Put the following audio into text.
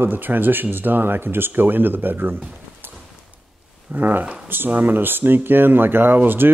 That the transition's done, I can just go into the bedroom. All right, so I'm going to sneak in like I always do.